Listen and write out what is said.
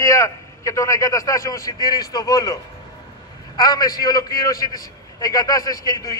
Και των εγκαταστάσεων συντήρησης στο Βόλο. Άμεση ολοκλήρωση της εγκατάστασης και λειτουργίας.